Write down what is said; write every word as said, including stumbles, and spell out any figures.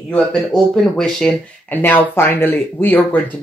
You have been open wishing, and now finally we are going to be.